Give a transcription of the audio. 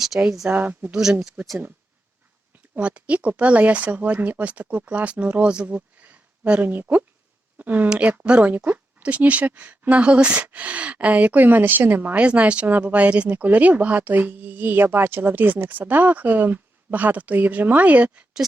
Ще й за дуже низьку ціну. От, і купила я сьогодні ось таку класну розову Вероніку, як Вероніку, точніше, наголос, якої в мене ще немає. Знаю, що вона буває різних кольорів, багато її я бачила в різних садах, багато хто її вже має.